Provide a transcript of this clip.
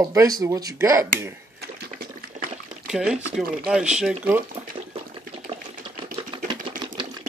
Basically what you got there. Okay, let's give it a nice shake up.